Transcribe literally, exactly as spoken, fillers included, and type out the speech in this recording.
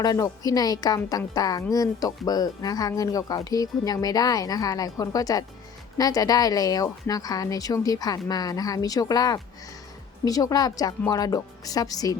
รดกพินัยกรรมต่างๆ เงินตกเบิกนะคะ เงินเก่าๆที่คุณยังไม่ได้นะคะ หลายคนก็จะ น่าจะได้แล้วนะคะ ในช่วงที่ผ่านมานะคะ มีโชคลาภ มีโชคลาภจากมรดกทรัพย์สิน